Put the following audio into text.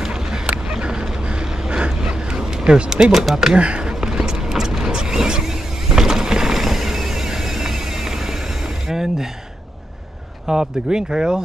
There's a tabletop here. And off the green trail.